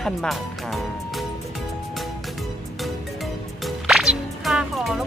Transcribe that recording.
5,000 บาทค่ะ ค่ะขอรบ